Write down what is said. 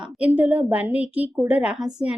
ఇంతలో బన్నీకి కూడా రహస్యాన్ని.